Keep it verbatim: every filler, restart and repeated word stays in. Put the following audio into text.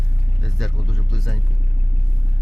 Десь дзеркало дуже близенько.